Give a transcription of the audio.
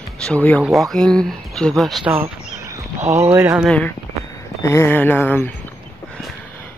So we are walking to the bus stop all the way down there, and.